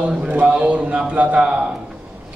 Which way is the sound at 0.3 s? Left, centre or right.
Right.